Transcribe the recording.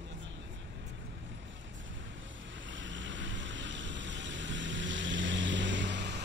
(no speech)